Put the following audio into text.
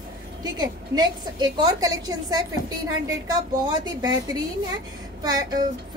ठीक है, नेक्स्ट एक और कलेक्शन है 1500 का, बहुत ही बेहतरीन है।